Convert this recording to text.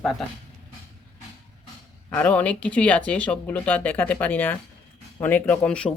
পাতা। আরও অনেক কিছুই আছে, সবগুলো তো আর দেখাতে পারি না। অনেক রকম।